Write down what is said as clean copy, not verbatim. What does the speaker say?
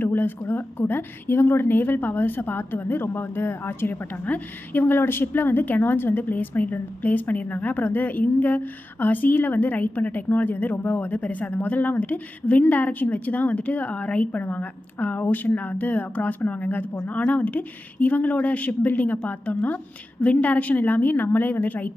Rulers கூட இவங்களோட naval பவர்ஸை பார்த்து வந்து ரொம்ப வந்து ஆச்சரியப்பட்டாங்க. இவங்களோட ஷிப்பில் வந்து கெனான்ஸ் வந்து ப்ளேஸ் பண்ணியிருந்தாங்க. அப்புறம் வந்து இங்கே சீல வந்து ரைட் பண்ணுற டெக்னாலஜி வந்து ரொம்ப வந்து பெருசாக இருந்தது. முதல்லாம் வந்துட்டு விண்ட் டைரக்ஷன் வச்சு தான் வந்துட்டு ரைட் பண்ணுவாங்க, ஓஷன் வந்து க்ராஸ் பண்ணுவாங்க எங்கேயாவது போகணும். ஆனால் வந்துட்டு இவங்களோட ஷிப் பில்டிங்கை பார்த்தோம்னா விண்ட் டைரக்ஷன் எல்லாமே நம்மளே வந்து ரைட்.